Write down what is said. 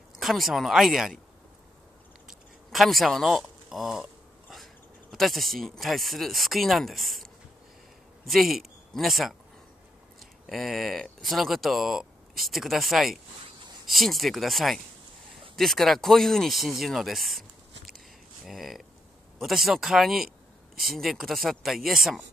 神様の愛であり、神様の私たちに対する救いなんです。ぜひ皆さん、そのことを知ってください。信じてください。ですから、こういうふうに信じるのです。私の代わりに死んでくださったイエス様。